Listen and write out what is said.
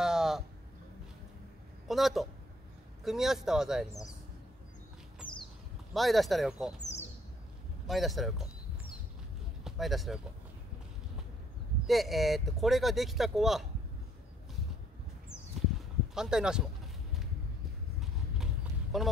この後、組み合わせた技やります。前出したら横、前出したら横、前出したら横。で、これができた子は、反対の足も。このま